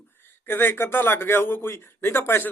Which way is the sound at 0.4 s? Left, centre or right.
Left.